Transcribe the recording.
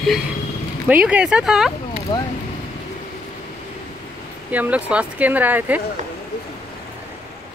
भैया कैसा था? ये हम लोग स्वास्थ्य केंद्र आए थे।